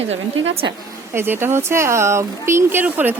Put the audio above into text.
যাবেন, ঠিক আছে? এই যে এটা হচ্ছে পিঙ্কের উপরে।